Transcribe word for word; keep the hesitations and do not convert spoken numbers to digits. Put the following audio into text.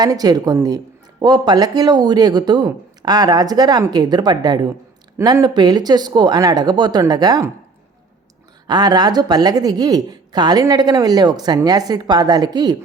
చేరుకుంది. ఓ పల్లకీలో ఊరేగుతూ ఆ రాజుగారు ఆమెకి ఎదురుపడ్డాడు. నన్ను పేలు చేసుకో అని అడగబోతుండగా ఆ రాజు పల్లకి దిగి కాలినడకన వెళ్ళే ఒక సన్యాసి పాదాలకి.